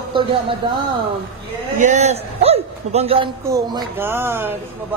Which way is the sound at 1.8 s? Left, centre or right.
Centre.